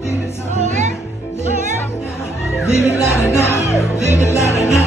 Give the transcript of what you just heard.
Leave it louder now, leave it louder now.